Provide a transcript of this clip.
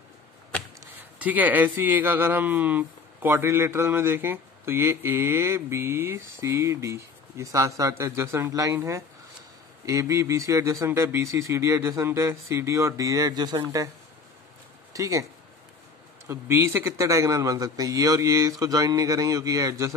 ठीक है, ऐसी एक अगर हम क्वाड्रिलेटरल में देखें तो ये A B C D, ये साथ साथ एडजेसेंट लाइन है, A B B C adjacent है, B C C D adjacent है, सी डी और डी एडजेसेंट है। ठीक है, तो बी से कितने डायगोनल बन सकते हैं, ये और ये इसको ज्वाइन नहीं करेंगे क्योंकि ये एडजेसेंट।